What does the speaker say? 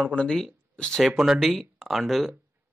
అనుకున్నది సేఫ్ ఉండండి అండ్.